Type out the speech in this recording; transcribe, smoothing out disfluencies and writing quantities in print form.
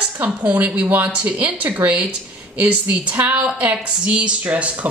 Component we want to integrate is the tau xz stress